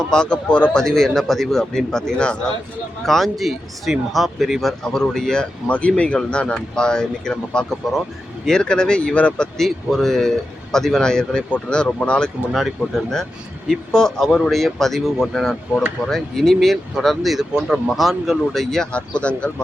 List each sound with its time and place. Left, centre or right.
0.1 s a man's voice: centre
3.0 s speech: centre
4.8 s a man's voice: centre
5.6 s a man's voice: left
9.6 s a man's voice: centre
12.5 s a man's voice: centre
18.9 s speech: centre